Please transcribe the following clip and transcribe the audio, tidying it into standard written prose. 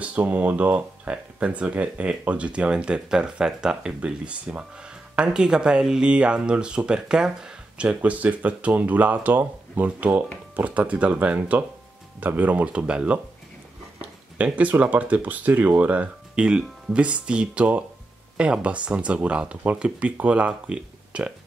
Questo modo, cioè, penso che è oggettivamente perfetta e bellissima. Anche i capelli hanno il suo perché, c'è questo effetto ondulato molto portati dal vento, davvero molto bello. E anche sulla parte posteriore il vestito è abbastanza curato, qualche piccola qui, cioè.